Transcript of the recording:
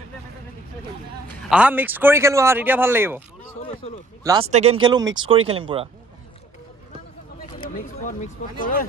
আহা, মিক্স কৰি খেলো আহা, তেতিয়া ভাল লাগিব। লাষ্ট গেম খেলো, মিক্স কৰি খেলিম পুৰা।